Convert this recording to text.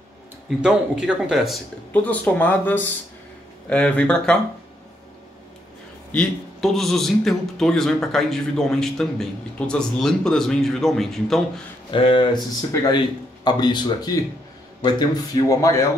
Então, o que que acontece? Todas as tomadas vêm para cá e todos os interruptores vêm para cá individualmente também. E todas as lâmpadas vêm individualmente. Então, se você pegar e abrir isso daqui, vai ter um fio amarelo.